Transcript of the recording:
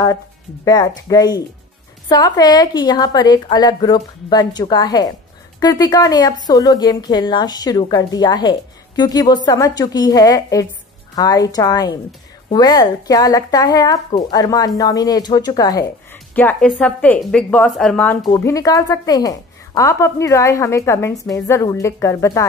बैठ गई। साफ है कि यहाँ पर एक अलग ग्रुप बन चुका है। कृतिका ने अब सोलो गेम खेलना शुरू कर दिया है क्योंकि वो समझ चुकी है it's high time. Well, क्या लगता है आपको, अरमान नॉमिनेट हो चुका है, क्या इस हफ्ते बिग बॉस अरमान को भी निकाल सकते हैं? आप अपनी राय हमें कमेंट्स में जरूर लिखकर बताएं।